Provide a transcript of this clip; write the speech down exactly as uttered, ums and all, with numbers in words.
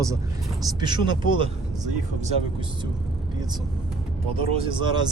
Спішу на поле, заїхав, взяв якусь цю піцу. По дорозі зараз.